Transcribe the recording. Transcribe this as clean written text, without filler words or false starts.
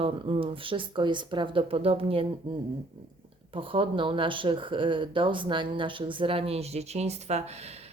Wszystko jest prawdopodobnie pochodną naszych doznań, naszych zranień z dzieciństwa.